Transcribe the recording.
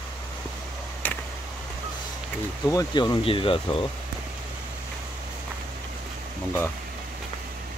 두 번째 오는 길이라서 뭔가.